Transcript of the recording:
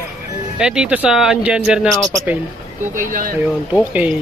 Eh dito sa ungender na Opa Pail. 2K lang yan. Ayun, 2K.